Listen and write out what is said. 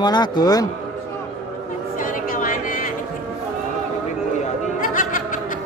Manakeun? Sare ka mana?